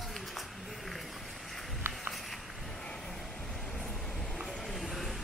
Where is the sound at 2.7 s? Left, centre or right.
Centre.